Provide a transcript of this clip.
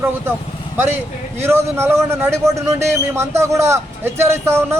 ప్రభుత్వం. మరి ఈరోజు నల్గొండ నడిబొడ్డు నుండి మేమంతా కూడా హెచ్చరిస్తూ ఉన్నాం.